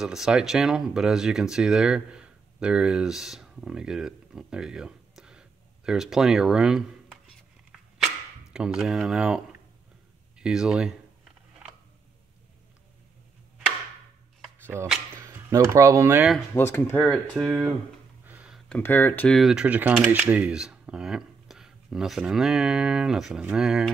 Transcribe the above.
Of the sight channel, but as you can see there, there is, let me get it, there you go. There's plenty of room. Comes in and out easily. So no problem there. Let's compare it to the Trijicon HDs. All right, nothing in there, nothing in there.